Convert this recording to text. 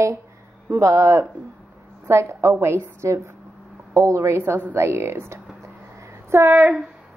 But it's like a waste of all the resources I used. So.